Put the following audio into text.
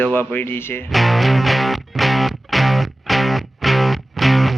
દવા પડી છે.